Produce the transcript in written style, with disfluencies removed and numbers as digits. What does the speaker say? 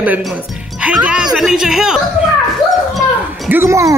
Baby months. Hey guys, I need your help. Gugumon.